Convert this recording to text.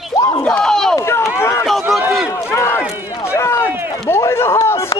Let's go! Let's go, Brookie! Sean! Sean! Boy, the hustle!